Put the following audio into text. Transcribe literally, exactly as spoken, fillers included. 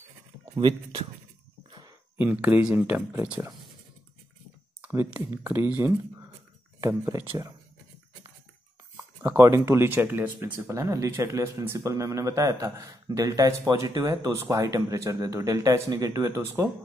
With increase in temperature, with increase in temperature according to Le Chatelier's principle, है ना। ली चैटलियर्स principal में मैंने बताया था delta H positive है तो उसको हाई टेम्परेचर दे दो, delta H negative है तो उसको।